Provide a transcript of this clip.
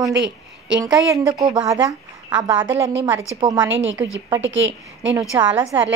ఉంది. ఇంకా ఎందుకు బాధ? ఆ బాధలన్నీ మర్చిపోమని నీకు ఇప్పటికీ నేను చాలాసార్లు.